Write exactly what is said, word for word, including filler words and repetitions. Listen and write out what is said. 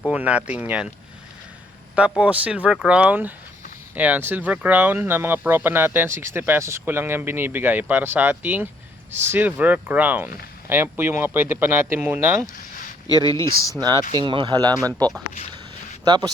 Po natin yan. Tapos Silver Crown. Ayan, Silver Crown na mga propa natin, sixty pesos ko lang yan binibigay para sa ating Silver Crown. Ayan po yung mga pwede pa natin munang i-release na ating mga halaman po. Tapos